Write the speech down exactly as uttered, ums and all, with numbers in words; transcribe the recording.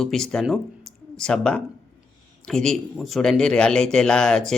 చూపిస్తాను సభ. ఇది చూడండి, ర్యాలీ అయితే ఎలా.